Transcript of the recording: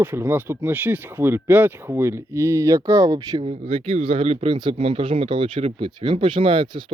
Профіль у нас тут не 6 хвиль, 5 хвиль. І який взагалі принцип монтажу металочерепиці? Він починається з